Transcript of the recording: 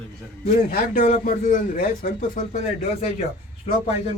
ಇವ್ರನ್ನ ಹ್ಯಾಗೆ ಡೆವಲಪ್ ಮಾಡ್ತಿದ್ರು ಅಂದರೆ ಸ್ವಲ್ಪ ಸ್ವಲ್ಪನೇ ಡೋಸೇಜು, ಸ್ಲೋ ಪಾಯ್ಸನ್.